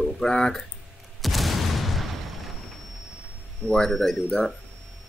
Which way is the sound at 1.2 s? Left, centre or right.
Centre.